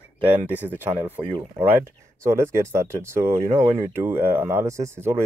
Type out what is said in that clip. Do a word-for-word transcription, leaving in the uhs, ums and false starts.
then this is the channel for you. All right, so let's get started. So you know, when we do uh, analysis, it's always